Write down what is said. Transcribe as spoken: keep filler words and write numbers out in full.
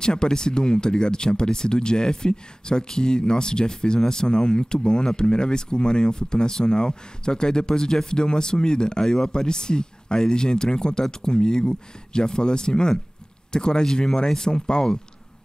Tinha aparecido um, tá ligado? Tinha aparecido o Jeff, só que, nossa, o Jeff fez um nacional muito bom, na primeira vez que o Maranhão foi pro nacional, só que aí depois o Jeff deu uma sumida, aí eu apareci, aí ele já entrou em contato comigo, já falou assim: "Mano, tem coragem de vir morar em São Paulo?"